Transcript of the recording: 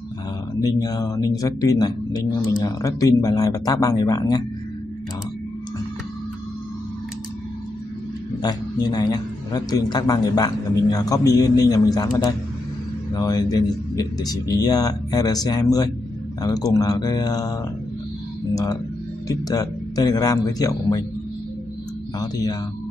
Link retweet này, link mình retweet bài này và tag ba người bạn nhé. Đó. Đây như này nhá, retweet tag ba người bạn, rồi mình copy cái link là mình dán vào đây. Rồi địa chỉ ví ERC20, và cuối cùng là cái Twitter, Telegram giới thiệu của mình. Đó thì.